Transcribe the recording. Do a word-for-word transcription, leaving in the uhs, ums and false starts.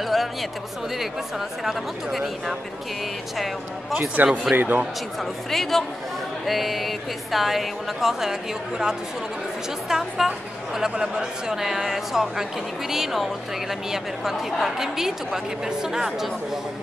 Allora niente, possiamo dire che questa è una serata molto carina perché c'è un posto Cinzia Loffredo. Cinzia Loffredo, eh, questa è una cosa che io ho curato solo come ufficio stampa, con la collaborazione so, anche di Quirino, oltre che la mia per qualche, qualche invito, qualche personaggio.